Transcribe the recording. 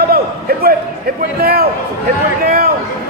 Elbow, hip whip, hip whip now, hip whip now.